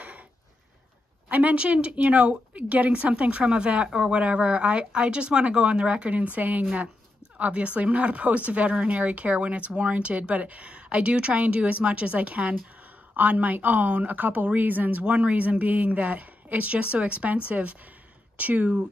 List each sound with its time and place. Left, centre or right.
1.3 s a woman's voice: right